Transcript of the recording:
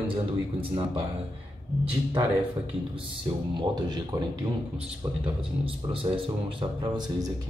Organizando ícones na barra de tarefa aqui do seu Moto G41, como vocês podem estar fazendo esse processo, eu vou mostrar para vocês aqui.